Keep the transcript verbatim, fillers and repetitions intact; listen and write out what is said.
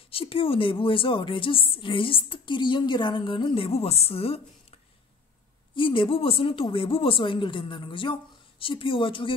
CPU 내부에서 레지스, 레지스터끼리 연결하는 거는 내부 버스. 이 내부 버스는 또 외부 버스와 연결된다는 거죠. 씨피유와 주계.